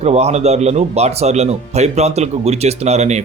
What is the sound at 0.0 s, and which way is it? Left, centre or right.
Speech, right.